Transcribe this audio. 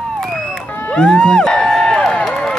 When you play.